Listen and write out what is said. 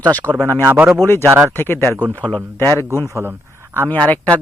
চাষ করবেন। আমি আবারও বলি, জারার থেকে 1.5 গুণ ফলন, 1.5 গুণ ফলন। আমি আরেকটা